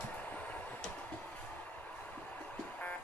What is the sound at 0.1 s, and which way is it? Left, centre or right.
Vehicle, left.